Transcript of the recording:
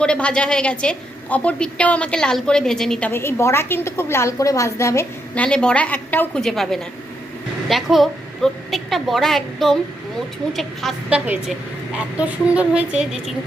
করে ভাজা হয়ে গেছে। অপর পিঠটাও আমাকে লাল করে ভেজে নিতে হবে। এই বড়া কিন্তু খুব লাল করে ভাজতে হবে, নাহলে বড়া একটাও খুঁজে পাবে না। দেখো প্রত্যেকটা বড়া একদম মুচমুচে খাস্তা হয়েছে, এত সুন্দর হয়েছে যে চিন্তা।